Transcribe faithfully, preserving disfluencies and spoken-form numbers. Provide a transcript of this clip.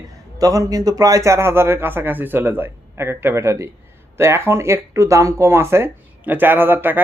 তখন কিন্তু প্রায় চার হাজারের কাছাকাছি চলে যায় এক একটা ব্যাটারি। তো এখন একটু দাম কম আছে, চার হাজার টাকা।